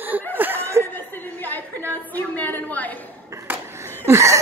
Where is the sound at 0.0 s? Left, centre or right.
Right.